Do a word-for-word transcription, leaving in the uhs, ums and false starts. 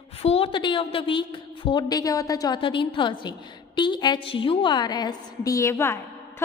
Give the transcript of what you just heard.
Fourth day of the week, fourth day क्या होता है, चौथा दिन, Thursday, T H U R S D A Y.